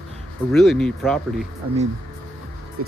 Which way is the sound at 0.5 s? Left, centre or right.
Centre.